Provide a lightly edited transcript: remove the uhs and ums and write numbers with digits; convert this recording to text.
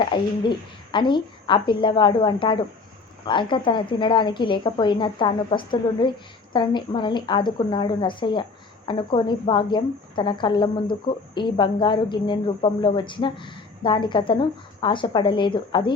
అయింది అని ఆ పిల్లవాడు అంటాడు. ఇంకా తన తినడానికి లేకపోయినా తాను పస్తులుండి తనని మనల్ని ఆదుకున్నాడు నర్సయ్య. అనుకోని భాగ్యం తన కళ్ళ ముందుకు ఈ బంగారు గిన్నె రూపంలో వచ్చిన దానికతను ఆశపడలేదు. అది.